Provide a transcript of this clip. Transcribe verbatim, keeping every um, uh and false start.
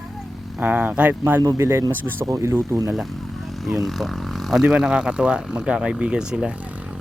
Ah, kahit mahal mo bilhin, mas gusto kong iluto na lang. Yun po. O, di ba nakakatuwa? Magkakaibigan sila.